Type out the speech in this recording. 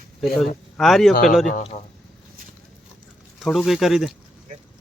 પેલો રહ્યો. આ રહ્યો, પેલો રહ્યો. હા. થોડું કઈ કરી દે.